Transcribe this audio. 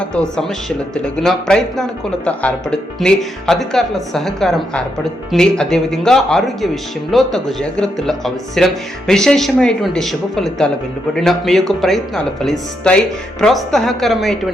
తో సమస్యలు తొలగున, ప్రయత్నానుకూలత ఏర్పడుతుంది. అధికారుల సహకారం ఏర్పడుతుంది. అదేవిధంగా ఆరోగ్య విషయంలో తగు జాగ్రత్తలు అవసరం. విశేషమైనటువంటి శుభ ఫలితాలు వెలువడిన మీ యొక్క ప్రయత్నాలు ఫలిస్తాయి. ప్రోత్సాహకరమైనటువంటి.